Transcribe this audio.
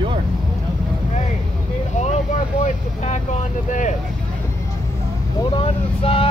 Hey, we need all of our boys to pack onto this. Hold on to the side.